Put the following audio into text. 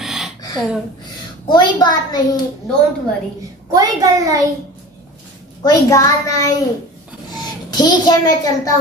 चलो। कोई बात नहीं, don't worry. कोई गल नहीं। कोई गाल नहीं। ठीक है, मैं चलता।